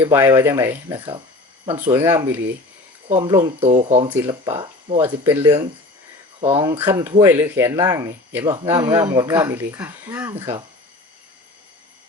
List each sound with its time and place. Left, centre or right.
0.0 s speech: centre